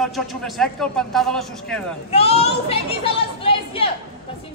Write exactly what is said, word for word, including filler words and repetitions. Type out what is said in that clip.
El xotxo més sec que el pantà de la Susqueda. No ofenguis a l'església, que si